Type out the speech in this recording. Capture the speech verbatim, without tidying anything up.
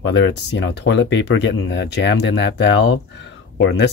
Whether it's, you know, toilet paper getting uh, jammed in that valve, or in this